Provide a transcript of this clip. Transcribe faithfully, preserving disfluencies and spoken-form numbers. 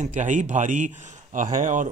इंतहाई भारी है और।